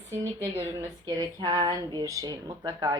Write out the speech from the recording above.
Kesinlikle görülmesi gereken bir şehir. Mutlaka.